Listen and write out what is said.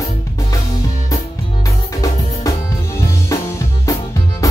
(no speech)